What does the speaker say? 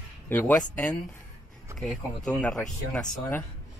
El West End, que es como toda una región, una zona.